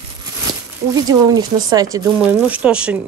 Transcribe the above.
Увидела у них на сайте, думаю, ну что ж,